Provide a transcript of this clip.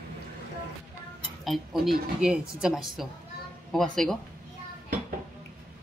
아니, 언니 이게 진짜 맛있어. 먹었어 이거?